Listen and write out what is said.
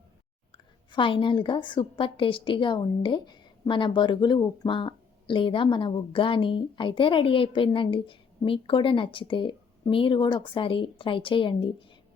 ఫైనల్గా సూపర్ టేస్టీగా ఉండే మన బొరుగులు ఉప్మా లేదా మన ఉగ్గాని అయితే రెడీ అయిపోయిందండి. మీకు కూడా నచ్చితే మీరు కూడా ఒకసారి ట్రై చేయండి.